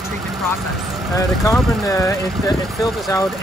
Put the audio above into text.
Treatment process? The carbon, it filters out.